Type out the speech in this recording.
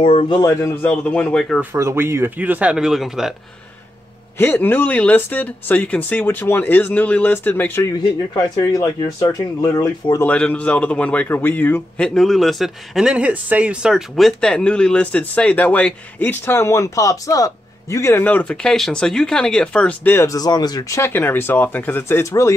The Legend of Zelda The Wind Waker for the Wii U, if you just happen to be looking for that. Hit newly listed so you can see which one is newly listed. Make sure you hit your criteria like you're searching literally for The Legend of Zelda The Wind Waker Wii U. Hit newly listed, and then hit save search with that newly listed save. That way, each time one pops up, you get a notification, so you kind of get first dibs as long as you're checking every so often, because it's really